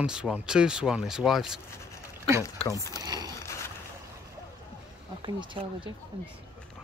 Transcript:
One swan, two swan, his wife's come. How can you tell the difference?